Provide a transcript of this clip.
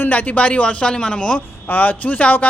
నుండి అతి భారీ వర్షాలు మనము చూసే అవకాశం.